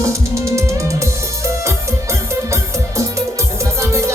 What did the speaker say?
(no speech)